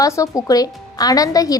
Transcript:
पुकळे, आनंद.